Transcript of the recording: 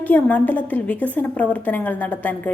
മണ്ഡലത്തിൽ വികസന പ്രവർത്തനങ്ങൾ നടത്താൻ.